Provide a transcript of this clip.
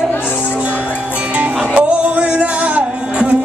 Oh, and I could.